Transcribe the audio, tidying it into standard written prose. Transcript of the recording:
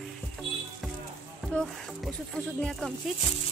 তো ওষুধ ফষুধ নেওয়া কমপ্লিট।